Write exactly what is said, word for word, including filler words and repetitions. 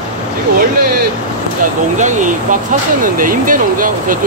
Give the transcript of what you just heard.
지금 원래 진짜 농장이 꽉 찼었는데 임대 농장 저쪽.